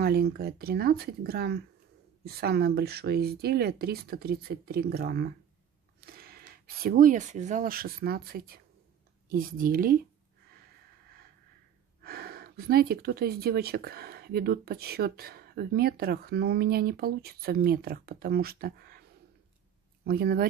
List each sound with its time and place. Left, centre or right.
0.0 s speech: right
12.0 s speech: right
20.1 s speech: right